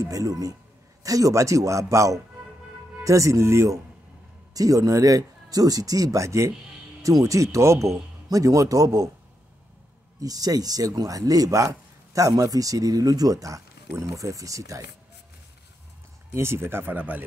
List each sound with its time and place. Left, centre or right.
0.0 s speech: right
10.2 s speech: right
16.3 s speech: right